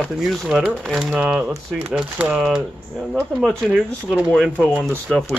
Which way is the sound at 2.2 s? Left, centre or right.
Right.